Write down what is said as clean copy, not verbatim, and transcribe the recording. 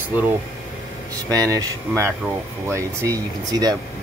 Little Spanish mackerel fillet. And see, you can see that